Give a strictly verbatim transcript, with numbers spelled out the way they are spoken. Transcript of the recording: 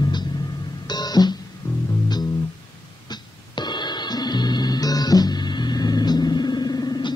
(no speech)